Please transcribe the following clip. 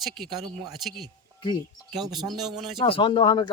আছে কি কারো আছে কি? কি? কেউ সন্দেহ মনে হচ্ছে? না, সন্দেহ আমি।